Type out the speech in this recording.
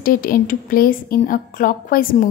It into place in a clockwise motion.